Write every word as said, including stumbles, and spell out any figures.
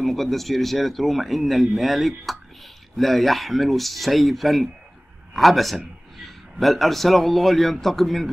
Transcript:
المقدس في رسالة روما إن المالك لا يحمل سيفا عبثا، بل أرسله الله لينتقم من.